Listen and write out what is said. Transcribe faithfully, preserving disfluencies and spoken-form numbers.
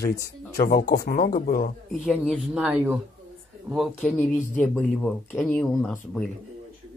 Жить? Что, волков много было? Я не знаю. Волки, они везде были, волки. Они и у нас были.